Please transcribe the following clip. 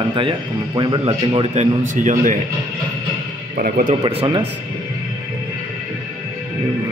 Pantalla, como pueden ver, la tengo ahorita en un sillón para 4 personas.